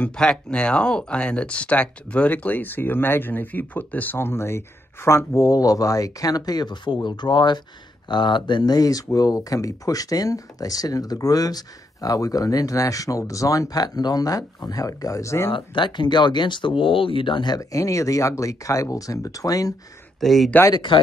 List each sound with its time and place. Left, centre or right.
0.0 s speech: centre; by 15.5 s left
15.5 s speech: left
17.6 s speech: left
20.2 s speech: centre
20.7 s speech: left